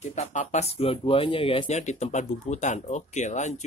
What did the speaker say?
Kita papas dua-duanya guys ya di tempat bubutan. Oke, lanjut.